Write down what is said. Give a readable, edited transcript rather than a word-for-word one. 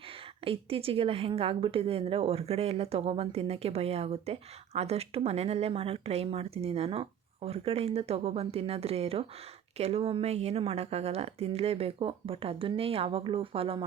ಇತ್ತೀಚೆಗೆಲ್ಲ ಹೆಂಗೆ ಆಗಿಬಿಟ್ಟಿದೆ ಅಂದರೆ ಹೊರ್ಗಡೆ ಎಲ್ಲ ತೊಗೊಬಂದು ತಿನ್ನೋಕ್ಕೆ ಭಯ ಆಗುತ್ತೆ. ಆದಷ್ಟು ಮನೆಯಲ್ಲೇ ಮಾಡೋಕ್ಕೆ ಟ್ರೈ ಮಾಡ್ತೀನಿ ನಾನು. ಹೊರ್ಗಡೆಯಿಂದ ತೊಗೊಬಂದು ತಿನ್ನೋದು ರೇರು. ಕೆಲವೊಮ್ಮೆ ಏನೂ ಮಾಡೋಕ್ಕಾಗಲ್ಲ, ತಿನ್ನಲೇಬೇಕು. ಬಟ್ ಅದನ್ನೇ ಯಾವಾಗಲೂ ಫಾಲೋ.